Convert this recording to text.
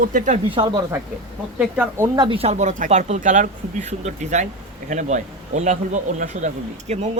প্রত্যেকটার বিশাল বড় থাকবে, প্রত্যেকটার ওন্না বিশাল বড় থাকবে। পার্পল কালার, খুবই সুন্দর ডিজাইন। এখানে বয় ওন্না খুলবো, ওন্না সোজা খুলবি। মঙ্গল।